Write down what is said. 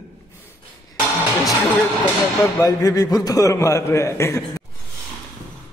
इसको वेट करने पर भाई भी फुल पावर मार रहे हैं।